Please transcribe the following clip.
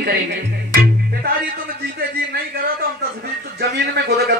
करेंगे। पिताजी तुम जीते जी नहीं करो तो हम तस्वीर तो जमीन में खुद।